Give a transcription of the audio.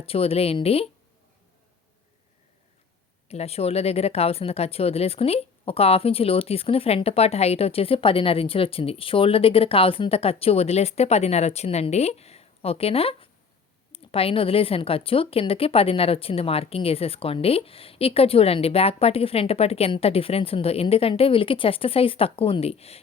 ఖర్చు వదిలేయండి. ఇలా షోల్డర్ దగ్గర కావాల్సిన ఖర్చు వదిలేసుకుని ఒక హాఫ్ ఇంచ్ లో తీసుకుని front part height వచ్చేసి 10.5 ఇంచులు వచ్చింది. షోల్డర్ దగ్గర కావాల్సినంత ఖర్చు వదిలేస్తే 10.5 వచ్చిందండి. ఓకేనా? పైన వదిలేసాను ఖర్చు, కిందకి 10.5 వచ్చింది. మార్కింగ్ వేసేసుకోండి. ఇక్కడ చూడండి బ్యాక్ పార్ట్కి ఫ్రంట్ పార్ట్కి ఎంత డిఫరెన్స్ ఉందో. ఎందుకంటే వీళ్ళకి చెస్ట్ సైజ్ తక్కువ ఉంది.